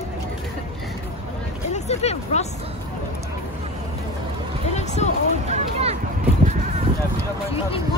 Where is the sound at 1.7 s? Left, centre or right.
Left.